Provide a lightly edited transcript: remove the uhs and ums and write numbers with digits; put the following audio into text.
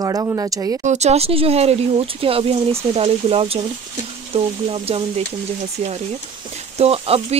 गाढ़ा होना चाहिए। तो चाशनी जो है रेडी हो चुकी है। अभी हमने इसमें डाले गुलाब जामुन। तो गुलाब जामुन देख के मुझे हंसी आ रही है। तो अभी।